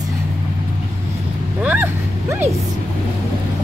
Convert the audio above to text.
Ah, nice.